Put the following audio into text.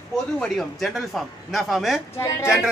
பொது வடிவம், general form. என்ன ஃபார்ம்? ஜெனரல்.